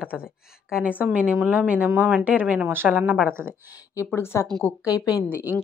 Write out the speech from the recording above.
పడుతుంది. కనీసం మినిమంలో మినిమం అంటే 20 నిమిషాలన్నా పడుతుంది. ఇప్పుడు సగం కుక్ అయిపోయింది.